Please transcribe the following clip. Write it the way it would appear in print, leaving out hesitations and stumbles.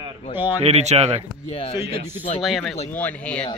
Like, on hit each other. Yeah, so you could slam it one hand.